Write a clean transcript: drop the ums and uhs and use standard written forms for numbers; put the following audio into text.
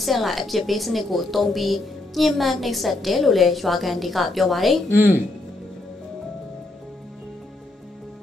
ဆင့်လိုက်အပြစ်ပေးစနစ်ကိုသုံးပြီးညှဉ်းပန်းနှိပ်စက်တယ်လို့လည်းရွာခံတွေကပြောပါတယ်။ อืม။